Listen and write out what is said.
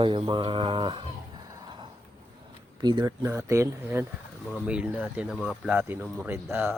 Yung mga feeder natin, ayan, mga male natin ng mga platinum red.